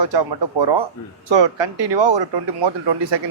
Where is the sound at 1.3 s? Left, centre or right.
Right.